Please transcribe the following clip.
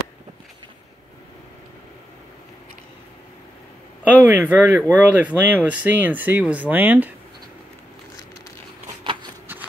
Oh, inverted world, if land was sea and sea was land.